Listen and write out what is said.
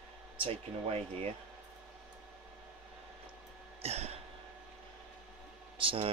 Taken away here. So.